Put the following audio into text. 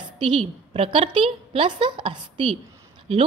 अस्ति, प्रकृति प्लस अस्ति।